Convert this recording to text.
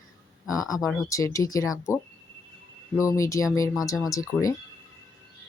আবার হচ্ছে ঢেকে রাখবো লো মিডিয়ামের মাঝামাঝি করে।